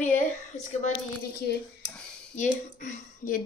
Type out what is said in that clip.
ये इसके बाद ये देखिए, ये।